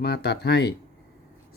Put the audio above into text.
มาตัดให้